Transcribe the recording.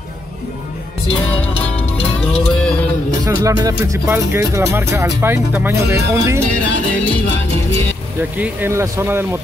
Esa es la unidad principal, que es de la marca Alpine, tamaño de un DIN. Y aquí en la zona del motor.